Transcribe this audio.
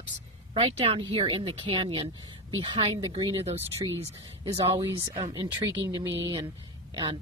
Right down here in the canyon, behind the green of those trees, is always intriguing to me, and